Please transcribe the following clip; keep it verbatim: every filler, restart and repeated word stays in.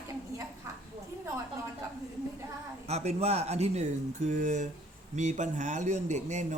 อย่างนี้ยค่ะ ที่นอนนอนกับพื้นไม่ได้ เอาเป็นว่าอันที่หนึ่งคือมีปัญหาเรื่องเด็กแน่นอน